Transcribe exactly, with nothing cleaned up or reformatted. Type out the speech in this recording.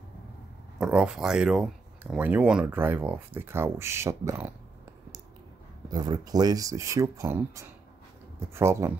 Rough idle, and when you want to drive off, the car will shut down. They've replaced the fuel pump. The problem